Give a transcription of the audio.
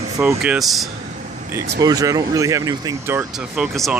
Focus. The exposure, I don't really have anything dark to focus on.